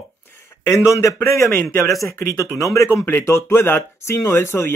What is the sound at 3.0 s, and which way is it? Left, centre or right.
Speech, left.